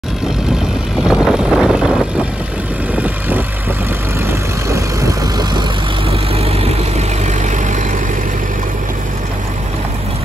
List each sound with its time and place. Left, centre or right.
1.0 s vehicle: right
3.0 s vehicle: right